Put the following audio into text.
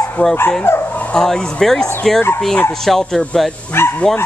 Broken. He's very scared of being at the shelter, but he's warmed